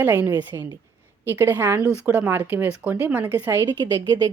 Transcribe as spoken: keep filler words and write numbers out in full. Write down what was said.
Line వేసేయండి. ఇక్కడ hand loose కూడా మార్కింగ్ వేసుకోండి. మనకి సైడ్కి దగ్గర దగ్గర.